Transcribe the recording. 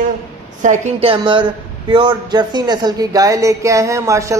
Second timer pure Jersey नस्ल की गाय लेके आए हैं। माशाल्लाह।